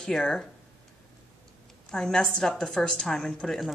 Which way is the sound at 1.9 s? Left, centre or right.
Centre.